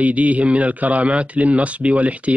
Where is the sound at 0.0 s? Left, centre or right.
Right.